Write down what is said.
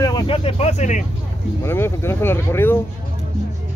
De aguacate, pásele. Bueno, amigos, continuamos con el recorrido.